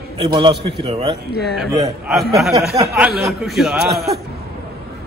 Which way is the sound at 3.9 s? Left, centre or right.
Right.